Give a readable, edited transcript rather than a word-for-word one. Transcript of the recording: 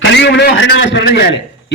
కలియుగంలో హరినామ స్మరణ చేయాలి.